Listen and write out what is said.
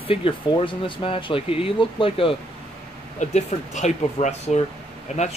Figure fours in this match. Like, he looked like a different type of wrestler, and that's